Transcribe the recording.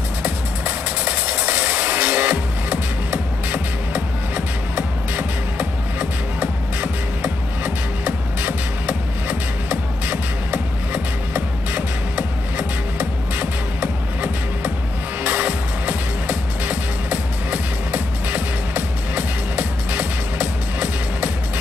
(no speech)